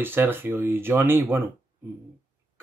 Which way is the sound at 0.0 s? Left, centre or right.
Right.